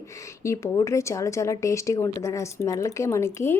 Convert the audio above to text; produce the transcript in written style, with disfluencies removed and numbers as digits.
ఈ పౌడరే చాలా చాలా టేస్టీగా ఉంటుంది. ఆ స్మెల్కే మనకి.